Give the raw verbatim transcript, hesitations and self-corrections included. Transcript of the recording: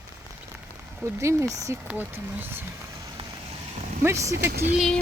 Куди ми всі котимося? Ми всі такі.